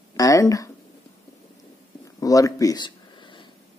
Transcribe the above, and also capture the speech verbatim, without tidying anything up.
and workpiece.